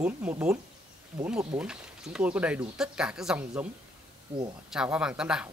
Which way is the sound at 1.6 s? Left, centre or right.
Centre.